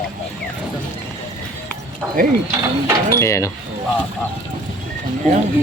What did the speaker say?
Hey, Ayan o.